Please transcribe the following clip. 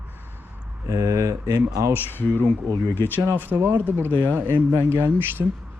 M Ausführung oluyor. Geçen hafta vardı burada ya. Ben gelmiştim.